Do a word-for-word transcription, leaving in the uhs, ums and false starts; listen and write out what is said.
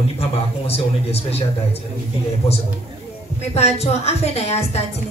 Nipa baako sɛ ɔno deɛ special diet, ɛno bi ɛyɛ possible? Mepatwɔ, afei na yɛastart.